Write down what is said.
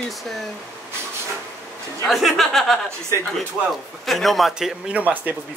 She said? She said you were 12. You know my staples be.